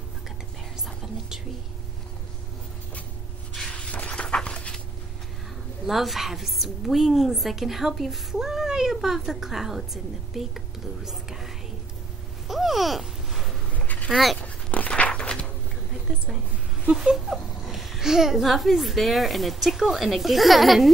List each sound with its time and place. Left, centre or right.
0.8 s music: centre
3.7 s a sound: left
5.9 s a woman's voice: centre
12.4 s a sound: centre
13.7 s a sound: left
14.1 s a woman's voice: centre
14.4 s dog: left
14.9 s walk: left
16.9 s a woman's voice: centre